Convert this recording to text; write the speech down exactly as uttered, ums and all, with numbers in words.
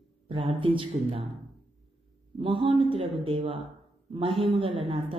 ప్రార్థించుకుందాం. మహోన్నతుడగు దేవ, మహిమగల నా.